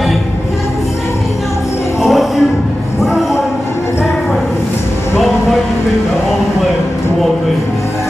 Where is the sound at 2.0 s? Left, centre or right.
Centre.